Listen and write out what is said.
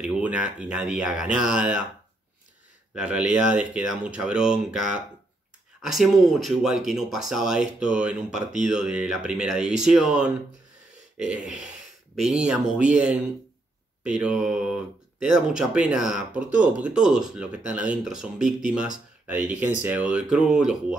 Tribuna y nadie haga nada. La realidad es que da mucha bronca. Hace mucho igual que no pasaba esto en un partido de la primera división. Veníamos bien, pero te da mucha pena por todo, porque todos los que están adentro son víctimas. La dirigencia de Godoy Cruz, los jugadores.